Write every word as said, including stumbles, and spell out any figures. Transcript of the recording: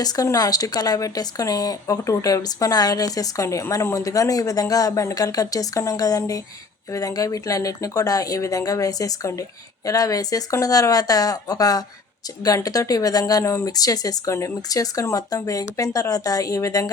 వేసుకొని non stick అలా పెట్టేసుకొని ఒక two table spoon oil వేసేసుకోండి. మనం ముందుగానే ఈ విధంగా బెండకాయలు కట్ చేసుకున్నాం కదండి. ఈ విధంగా వీటిలన్నిటిని కూడా ఈ విధంగా వేసేసుకోండి. ఇలా వేసేసుకున్న తర్వాత ఒక గంటతోటి ఈ విధంగాను మిక్స్ చేసేసుకోండి. మిక్స్ చేసుకొని మొత్తం వేగిపోయిన తర్వాత ఈ విధంగా.